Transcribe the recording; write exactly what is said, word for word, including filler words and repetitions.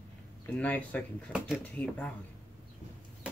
The nice I can cut the tape back.